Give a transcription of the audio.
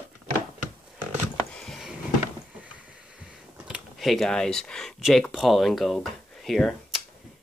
Hey guys, Jake Paul and Gog here.